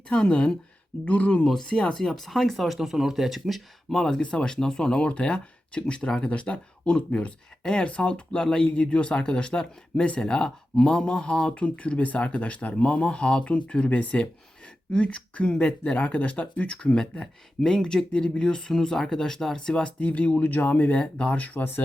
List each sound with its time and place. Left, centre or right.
0.1 s speech: left
1.5 s speech: centre
4.2 s speech: centre
20.0 s speech: left